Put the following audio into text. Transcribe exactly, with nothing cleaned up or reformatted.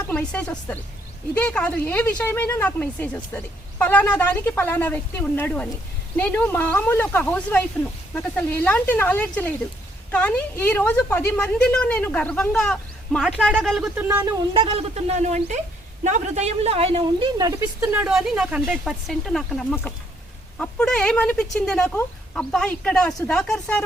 నాకు మెసేజ్ వస్తుంది. ఇదే కాదు, ఏ విషయమైనా నాకు మెసేజ్ వస్తుంది, పలానా దానికి పలానా వ్యక్తి ఉన్నాడు అని. నేను మామూలు ఒక హౌస్ వైఫ్ను, నాకు అసలు ఎలాంటి నాలెడ్జ్ లేదు. కానీ ఈరోజు పది మందిలో నేను గర్వంగా మాట్లాడగలుగుతున్నాను, ఉండగలుగుతున్నాను అంటే నా హృదయంలో ఆయన ఉండి నడిపిస్తున్నాడు అని నాకు హండ్రెడ్ పర్సెంట్ నాకు నమ్మకం. అప్పుడు ఏమనిపించింది నాకు, అబ్బా, ఇక్కడ సుధాకర్ సార్.